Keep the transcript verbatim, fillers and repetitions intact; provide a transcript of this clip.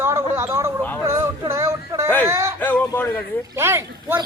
அதோட விடு, அதோட விடு, விட்டுடு, விட்டுடு, விட்டுடு. ஏய் ஏய், உன் பாடு கட்டு. ஏய், ஒரு.